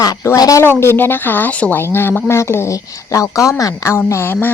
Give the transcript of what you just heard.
าศด้วยไม่ได้ลงดินด้วยนะคะ สวยงามมากๆเลย เราก็หมั่นเอาแหนมา